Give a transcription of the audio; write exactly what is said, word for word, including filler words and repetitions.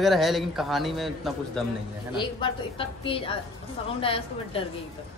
वगैरह है, लेकिन कहानी में इतना कुछ दम नहीं है, है ना। एक बार तो इतना तेज साउंड आया, उसको मैं डर गई एकदम।